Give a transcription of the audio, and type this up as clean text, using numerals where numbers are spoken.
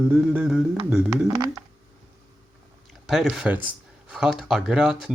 Perfect. What a great.